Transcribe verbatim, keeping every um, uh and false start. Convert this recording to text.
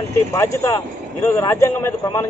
బాధ్యత ఈరోజు రాజ్యాంగం మీద ప్రమాణం.